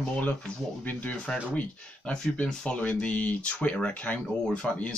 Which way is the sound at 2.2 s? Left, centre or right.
Left.